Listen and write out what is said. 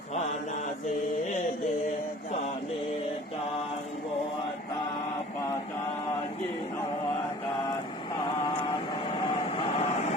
Abhivādanasīlissa niccaṃ vuḍḍhāpacāyino, cattāro dhammā